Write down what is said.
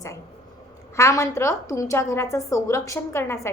आहे. हा मंत्र तुमच्या घराचं संरक्षण करण्यासाठी.